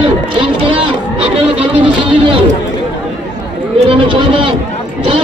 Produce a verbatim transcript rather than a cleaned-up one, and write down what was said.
Change करा आपल्याला.